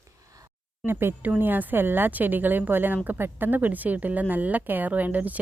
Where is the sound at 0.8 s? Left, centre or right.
Right.